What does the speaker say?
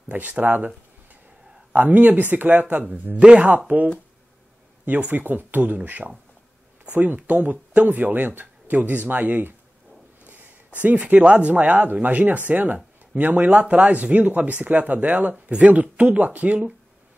Da estrada. A minha bicicleta derrapou e eu fui com tudo no chão. Foi um tombo tão violento que eu desmaiei. Sim, fiquei lá desmaiado. Imagine a cena. Minha mãe lá atrás, vindo com a bicicleta dela, vendo tudo aquilo.